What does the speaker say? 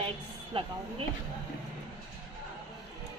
Wax लगाऊंगी।